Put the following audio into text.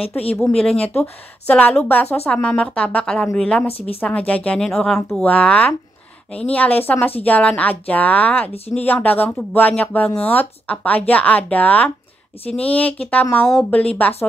Itu ibu milihnya tuh selalu bakso sama martabak. Alhamdulillah masih bisa ngejajanin orang tua. Nah, ini Alesa masih jalan aja. Di sini yang dagang tuh banyak banget, apa aja ada. Di sini kita mau beli bakso.